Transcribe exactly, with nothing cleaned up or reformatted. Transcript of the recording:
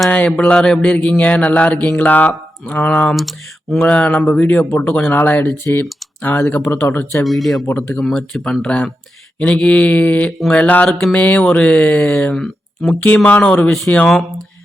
எப்படி எல்லாரும் எப்படி இருக்கீங்க? நல்லா இருக்கீங்களா? ஆனால் உங்களை நம்ம வீடியோ போட்டு கொஞ்சம் நாளாகிடுச்சு. நான் அதுக்கப்புறம் தொடர்ச்சியாக வீடியோ போடுறதுக்கு முயற்சி பண்ணுறேன். இன்றைக்கி உங்கள் எல்லாருக்குமே ஒரு முக்கியமான ஒரு விஷயம்.